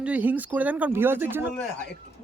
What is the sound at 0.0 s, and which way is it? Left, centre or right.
Speech, centre.